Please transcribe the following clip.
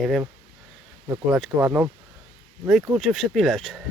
Nie wiem. No kuleczkę ładną. No i kurczę, wszedł mi leszcz.